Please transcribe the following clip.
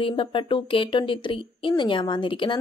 Green Pepper 2K23. ഇന്ന് ഞാൻ വന്നിരിക്കുന്നത്